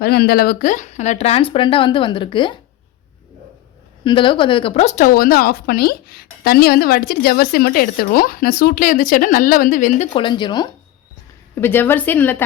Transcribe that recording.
பாருங்கள், இந்த அளவுக்கு நல்லா டிரான்ஸ்பரண்ட்டாக வந்து வந்திருக்கு. இந்த அளவுக்கு வந்ததுக்கப்புறம் ஸ்டவ் வந்து ஆஃப் பண்ணி தண்ணியை வந்து வடிச்சிட்டு ஜவ்வரிசி மட்டும் எடுத்துடுவோம். நான் சூட்லேயே இருந்துச்சு அப்படின்னா நல்லா வந்து வெந்து குழஞ்சிரும். இப்போ ஜவ்வரிசி நல்லா.